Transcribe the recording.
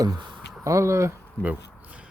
Ale był.